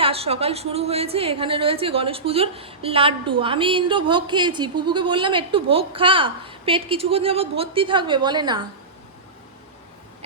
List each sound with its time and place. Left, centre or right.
0.0 s a woman's voice: centre